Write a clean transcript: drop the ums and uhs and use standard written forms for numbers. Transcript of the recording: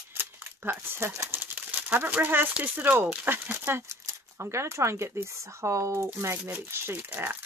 But haven't rehearsed this at all. I'm going to try and get this whole magnetic sheet out.